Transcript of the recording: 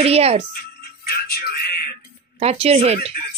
Ears. Touch your head.